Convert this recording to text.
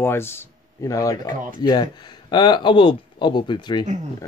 Otherwise, you know, like, yeah, I will put 3.